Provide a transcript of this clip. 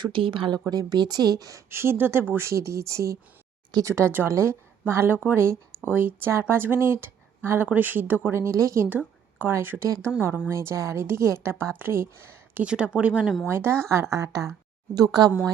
কড়াইশুঁটি ভালো করে বেছে সিদ্ধতে বসিয়ে দিয়েছি। কিছুটা জলে ভালো করে ওই 4-5 মিনিট ভালো করে সিদ্ধ করে নিলেই কিন্তু কড়াইশুঁটি একদম নরম হয়ে যায়। আর এদিকে একটা পাত্রে কিছুটা পরিমাণে ময়দা আর আটা, 2 কাপ।